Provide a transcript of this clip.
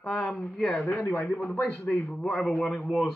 Yeah, anyway, basically, whatever one it was.